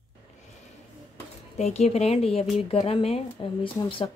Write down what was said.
देखिए फ्रेंड, ये अभी गर्म है, इसमें हम।